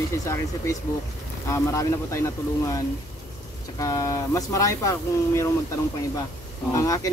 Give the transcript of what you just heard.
Message sa akin sa Facebook. Marami na po tayo natulungan. Tsaka mas marami pa kung mayroong magtanong pang iba. Ang akin